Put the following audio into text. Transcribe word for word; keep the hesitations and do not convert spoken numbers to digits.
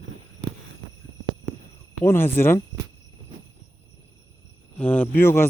on Haziran e, biyogaz.